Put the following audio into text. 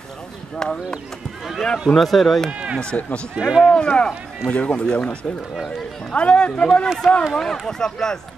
1-0 ahí. No sé, no sé si llega. Como llega cuando llega 1-0. Allez, travaille ensemble. Prends sa place.